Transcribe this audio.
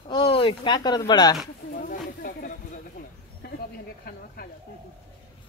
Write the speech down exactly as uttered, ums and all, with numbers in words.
ओए का करत बड़ा?